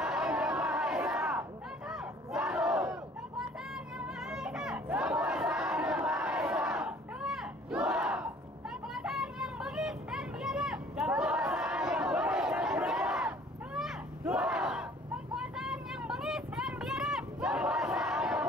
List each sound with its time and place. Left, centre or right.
0.0 s crowd: centre
1.9 s battle cry: centre
4.0 s a sound: centre
8.9 s children playing: centre
13.7 s battle cry: centre
15.3 s vehicle: centre